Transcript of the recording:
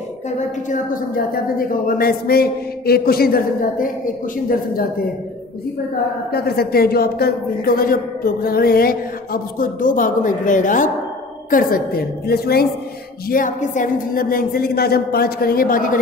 कई बार टीचर आपको समझाते हैं, आपने देखा होगा मैथ्स में एक क्वेश्चन इधर समझाते हैं, एक क्वेश्चन इधर समझाते हैं। उसी प्रकार आप क्या कर सकते हैं, जो आपका विंडो का जो प्रोग्राम है आप उसको दो भागों में डिवाइड आप कर सकते हैं। क्लियर स्टूडेंट्स, ये आपके 7 fill up blanks है, लेकिन आज हम 5 करेंगे, बाकी करेंगे।